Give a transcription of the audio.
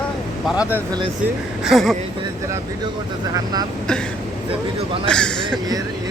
বাড়াতে ফেলেছি। এই যে যারা ভিডিও করতেছে হান্নান, যে ভিডিও বানাইতেছে এর।